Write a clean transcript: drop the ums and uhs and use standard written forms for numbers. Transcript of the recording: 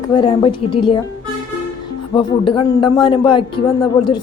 വരാൻ പറ്റിയിട്ടില്ല. അപ്പോൾ ഫുഡ് കണ്ടമാനം ബാക്കി വന്ന പോലത്തെ ഒരു.